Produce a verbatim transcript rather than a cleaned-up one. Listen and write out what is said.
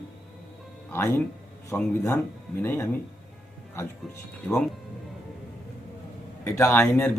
আইন সংবিধান মেনেই আমি কাজ করছি এবং এটা আইনের।